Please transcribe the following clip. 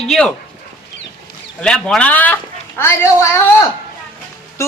ગયો. લે ભોણા. આ રહ્યો, આયો. તું.